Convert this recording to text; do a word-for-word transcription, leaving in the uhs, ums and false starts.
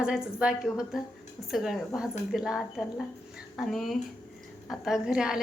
भाजायचंच बाकी होतं, सगळं मी भाजून दिलं आत्यांना. आणि आता घरी आल्या.